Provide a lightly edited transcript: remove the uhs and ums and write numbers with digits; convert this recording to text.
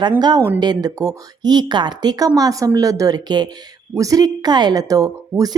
ఉండేందుకు ఈ కార్తీక మాసంలో దొరికే ఉసిరికాయలతో.